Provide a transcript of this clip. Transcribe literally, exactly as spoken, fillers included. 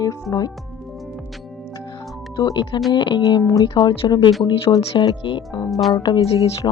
নয়। তো এখানে মুড়ি খাওয়ার জন্য বেগুনি চলছে আর কি। বারোটা বেজে গেছিলো।